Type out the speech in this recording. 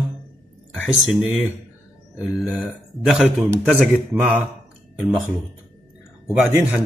أحس ان إيه دخلت وامتزجت مع المخلوط. وبعدين.